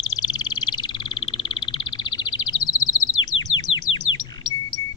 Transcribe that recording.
(no speech)